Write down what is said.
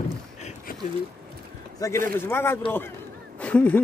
Jadi, saya kira semangat, bro.